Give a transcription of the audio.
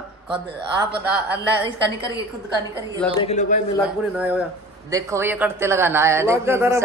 कद आप अल्लाह इसका नहीं करिए, खुद का नहीं करिए। ला देख लो भाई, मैं लागू नहीं ना आया। देखो भाई, ये कटते लगाना आया। लग।